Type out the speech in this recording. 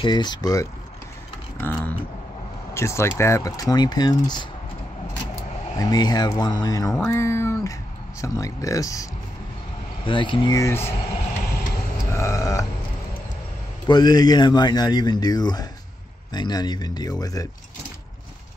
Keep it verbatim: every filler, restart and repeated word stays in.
Case, but um, just like that, but twenty pins. I may have one laying around, something like this, that I can use. Uh, but then again, I might not even do, might not even deal with it.